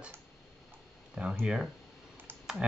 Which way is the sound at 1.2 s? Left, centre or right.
Centre.